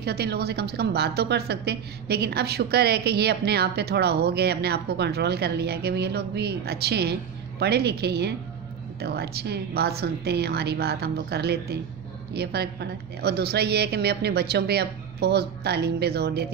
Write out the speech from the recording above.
होते हैं, इन लोगों से कम से कम बात तो कर सकते हैं। लेकिन अब शुक्र है कि ये अपने आप पे थोड़ा हो गए, अपने आप को कंट्रोल कर लिया कि ये लोग भी अच्छे हैं, पढ़े लिखे ही हैं, तो अच्छे हैं, बात सुनते हैं हमारी बात, हम लोग कर लेते हैं, ये फ़र्क पड़ा है। और दूसरा ये है कि मैं अपने बच्चों पे अब बहुत तालीम पे ज़ोर देती हूँ।